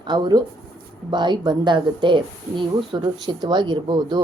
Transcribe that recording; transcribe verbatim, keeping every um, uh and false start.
ಅವರು ಬಾಯಿ ಬಂದಾಗುತ್ತೆ, ನೀವು ಸುರಕ್ಷಿತವಾಗಿರ್ಬೋದು.